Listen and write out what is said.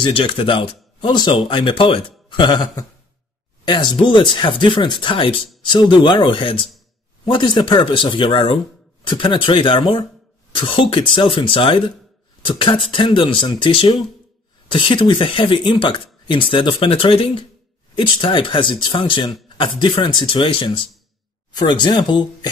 Ejected out. Also, I'm a poet. As bullets have different types, so do arrowheads. What is the purpose of your arrow? To penetrate armor? To hook itself inside? To cut tendons and tissue? To hit with a heavy impact instead of penetrating? Each type has its function at different situations. For example, a